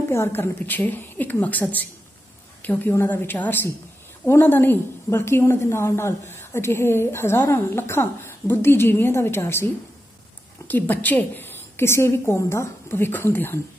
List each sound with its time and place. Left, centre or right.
0.1 s a woman's voice: left
10.7 s a woman's voice: left